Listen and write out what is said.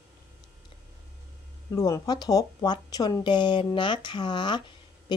หลวงพ่อทบวัดชนแดนนะคะ